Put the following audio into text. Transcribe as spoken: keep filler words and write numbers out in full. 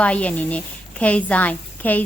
ပွားရေးအနေနဲ့ K ဇိုင်း K